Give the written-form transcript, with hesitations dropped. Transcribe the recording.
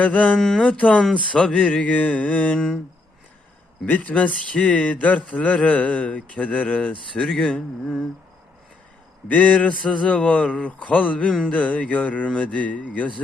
Neden utansa bir gün, bitmez ki dertlere, kedere sürgün. Bir sızı var kalbimde, görmedi gözüm.